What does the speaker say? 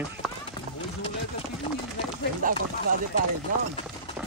Não dá pra fazer parede, não?